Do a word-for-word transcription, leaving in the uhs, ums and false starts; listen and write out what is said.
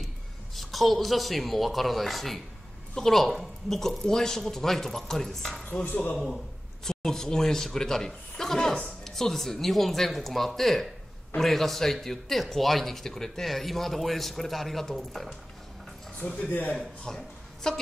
顔写真もわからないし、だから僕はお会いしたことない人ばっかりです。そういう人がもう。そうです、応援してくれたり。だから、そうです、日本全国回ってお礼がしたいって言って、こう会いに来てくれて、今まで応援してくれてありがとうみたいな。そうやって出会えるんですね。はい。さっき。